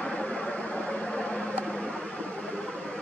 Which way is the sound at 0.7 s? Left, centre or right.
Left.